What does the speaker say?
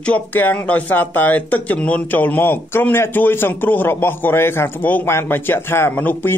ជាប់គាំងដោយសារតែទឹកជំនន់ចូលមក។ ក្រុមអ្នកជួយសង្គ្រោះរបស់កូរ៉េខាងត្បូងបានបញ្ជាក់ថា មនុស្ស2